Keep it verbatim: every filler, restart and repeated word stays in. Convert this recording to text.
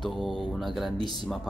Una grandissima